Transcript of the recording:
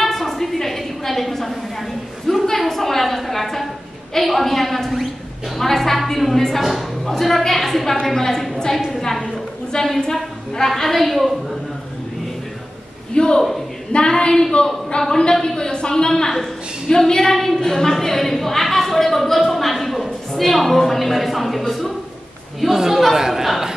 संस्कृति र यति कुरा लेख्न सक्यौँ भने हामी जुरुक्कै उठ्छौँ होला जस्तो लाग्छ। यही अभियानमा छु, मलाई साथ दिनुहुनेछ। हजुरहरूकै आशीर्वादले मलाई चाहिँ उचाइतिर जाने ऊर्जा मिल्छ। र आज यो नारायणीको र गण्डकीको यो सङ्गममा यो मेरा निम्ति हो मात्रै होइन, यो आकाश ओढेको डोल्फोमाथिको स्नेह हो भन्ने मैले सम्झेको छु। यो स्वतःस्फूर्त।